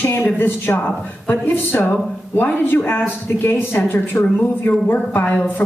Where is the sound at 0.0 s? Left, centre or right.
Left.